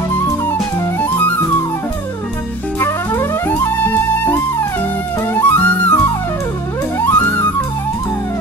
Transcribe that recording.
(no speech)